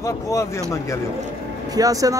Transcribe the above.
Boğazlıyan'dan geliyor. Piyasa.